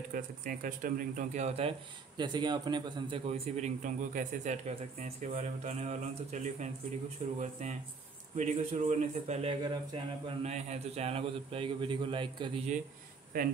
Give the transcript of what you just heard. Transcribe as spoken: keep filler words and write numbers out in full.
कर सकते हैं। कस्टम रिंगटोन क्या होता है, जैसे कि हम अपने पसंद से कोई सी भी रिंगटोन को कैसे सेट कर सकते हैं, इसके बारे में बताने वाला हूँ। तो चलिए फ्रेंड्स, वीडियो को शुरू करते हैं। वीडियो को शुरू करने से पहले अगर आप चैनल पर नए हैं तो चैनल को सब्सक्राइब कर वीडियो को लाइक कर दीजिए। फ्रेंड्स।